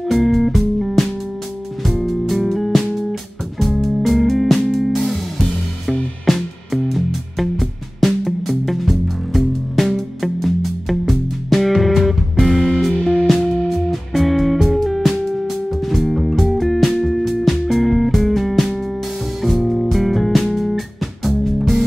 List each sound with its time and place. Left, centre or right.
0.0 s music: centre
6.2 s music: centre
12.9 s music: left
13.7 s music: centre